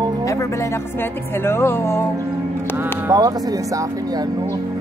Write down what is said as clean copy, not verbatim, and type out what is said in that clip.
Ever Bilena Cosmetics, hello! Bawal kasi yun sa akin yan, no?